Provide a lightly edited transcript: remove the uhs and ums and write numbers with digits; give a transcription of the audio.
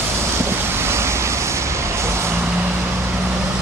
(no speech)